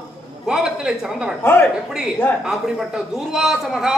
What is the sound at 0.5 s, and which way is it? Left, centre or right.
Speech, centre.